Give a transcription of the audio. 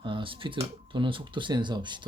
스피드 또는 속도 센서 없이도.